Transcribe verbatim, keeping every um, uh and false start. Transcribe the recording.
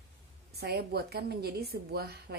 Saya buatkan menjadi sebuah.